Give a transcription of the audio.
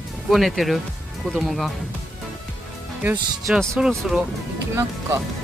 ごねてる子供が。よし、じゃあそろそろ行きまっか。